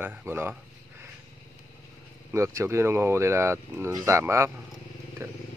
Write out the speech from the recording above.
Của nó. Ngược chiều kim đồng hồ thì là giảm áp.